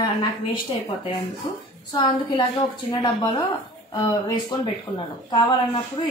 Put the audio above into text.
నాకు వేస్ట్ అయిపోతాయి అందుకు. సో అందుకు ఇలాగ ఒక చిన్న డబ్బాలో వేసుకొని పెట్టుకున్నాను. కావాలన్నప్పుడు.